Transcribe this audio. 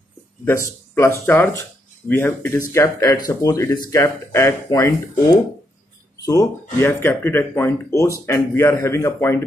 This plus charge we have, it is kept at, suppose it is kept at point O. So we have kept it at point O and we are having a point